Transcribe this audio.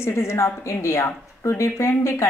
Citizen of India to defend the.